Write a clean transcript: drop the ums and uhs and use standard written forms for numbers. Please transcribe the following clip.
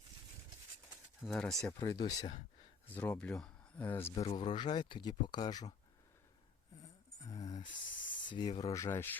Зараз я пройдуся, зроблю, зберу врожай, тоді покажу свій врожай.